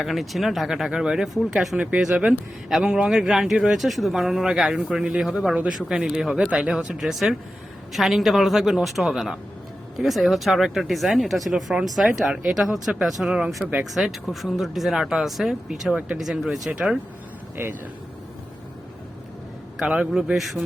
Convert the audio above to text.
টাকা নিচ্ছি না, ঢাকার বাইরে ফুল ক্যাশ অনে পেয়ে যাবেন এবং রঙের গ্যারান্টি রয়েছে। শুধু বানানোর আগে আয়রন করে নিলেই হবে বা রোদে শুকিয়ে নিলেই হবে, তাইলে হচ্ছে ড্রেসের শাইনিংটা ভালো থাকবে, নষ্ট হবে না। ঠিক আছে, এই হচ্ছে আরো একটা ডিজাইন। এটা ছিল ফ্রন্ট সাইড, আর এটা হচ্ছে পেছনের অংশ, ব্যাক সাইড। খুব সুন্দর ডিজাইন আটা আছে, পিঠেও একটা ডিজাইন রয়েছে এটার। এই যে কালারগুলো বেশ সুন্দর।